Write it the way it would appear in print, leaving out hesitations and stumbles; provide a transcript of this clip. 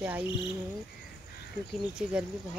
आई हुई हूँ क्योंकि नीचे गर्मी बहुत।